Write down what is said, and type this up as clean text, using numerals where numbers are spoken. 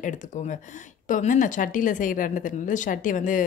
எடுத்துக்கோங்க. இப்போ வந்து நான் சட்டியில் செய்கிறன்றதுனால சட்டி வந்து